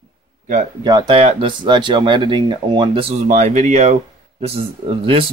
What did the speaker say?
Got that. This is actually, I'm editing one. This was my video. This is this.